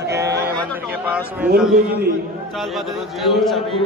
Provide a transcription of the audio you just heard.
मंदिर के पास में जल्दी। गुरु जी और सभी।